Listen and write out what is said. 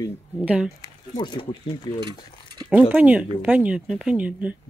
Да. Можете хоть к ним приварить. Ну, понятно, понятно, понятно.